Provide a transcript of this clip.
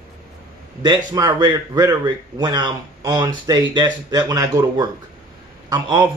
That's my rhetoric when I'm on stage. That's that when I go to work. I'm off.